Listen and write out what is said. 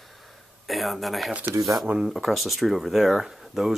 And then I have to do that one across the street over there. Those